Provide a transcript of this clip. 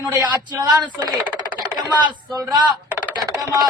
ஆட்சியில தான் சொல்லி ஜக்கம்மா சொல்றா. ஜக்கம்மா.